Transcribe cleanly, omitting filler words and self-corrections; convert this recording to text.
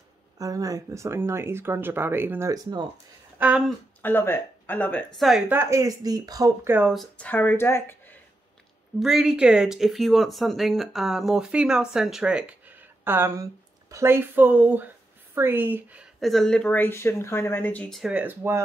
I don't know, there's something 90s grunge about it, even though it's not. I love it. I love it. So that is the Pulpgirls Tarot deck. Really good if you want something more female-centric, playful, free. There's a liberation kind of energy to it as well.